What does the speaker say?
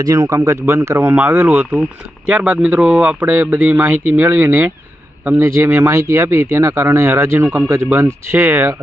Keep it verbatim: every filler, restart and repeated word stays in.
હરાજીનું કામકાજ બંધ કરવામાં આવેલું હતું. ત્યારબાદ મિત્રો, આપણે બધી માહિતી મેળવીને તમને જે મેં માહિતી આપી તેના કારણે હરાજીનું કામકાજ બંધ છે.